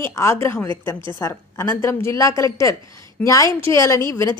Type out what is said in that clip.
ఆగ్రహం వ్యక్తం చేశారు. అనంతరం జిల్లా కలెక్టర్ న్యాయం చేయాలని వినతి.